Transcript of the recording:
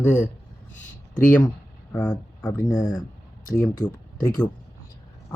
வந்து 3m அப்படின்னு 3m cube 3 cube.